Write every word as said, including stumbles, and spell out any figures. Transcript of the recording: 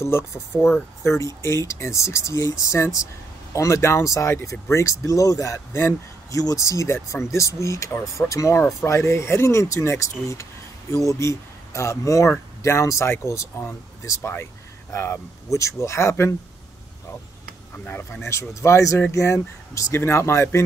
To look for four thirty-eight and sixty-eight cents on the downside. If it breaks below that, then you would see that from this week or fr- tomorrow or Friday heading into next week, it will be uh, more down cycles on the S P Y, um, which will happen. Well, I'm not a financial advisor again. I'm just giving out my opinion.